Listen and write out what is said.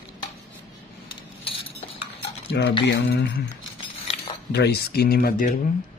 Grabe ang dry skin ni Mader.